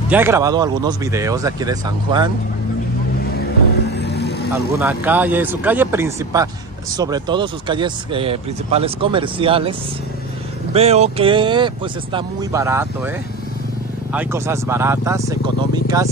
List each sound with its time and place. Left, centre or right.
0.1 s speech: centre
3.9 s vehicle: left
4.7 s speech: centre
14.1 s speech: centre